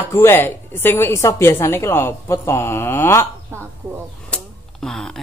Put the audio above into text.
Lagu sing iso biasane ki lho apa to? Lagu apa? Nah.